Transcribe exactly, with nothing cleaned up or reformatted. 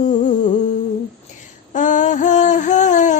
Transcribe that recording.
ಆಹಾ.